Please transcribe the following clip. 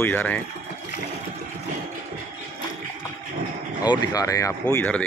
इधर हैं और दिखा रहे हैं आपको इधर।